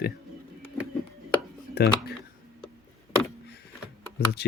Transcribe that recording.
Так.